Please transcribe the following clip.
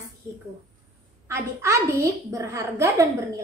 Mengasihiku. Adik-adik berharga dan bernilai.